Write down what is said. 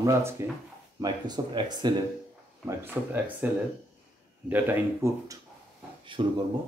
আমরা আজকে Microsoft এক্সেলের data input শুরু করব।